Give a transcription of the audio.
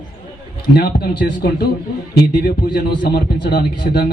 జ్ఞాపకం చేసుకుంటూ ఈ దివ్య పూజను సమర్పించడానికి సిద్ధంగా.